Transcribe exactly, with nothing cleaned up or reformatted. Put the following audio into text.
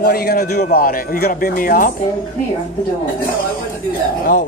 What are you gonna do about it? Are you gonna beat me up? Stand clear of the door. No, I wouldn't do that. Oh.